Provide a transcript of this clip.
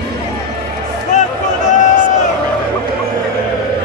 Svako.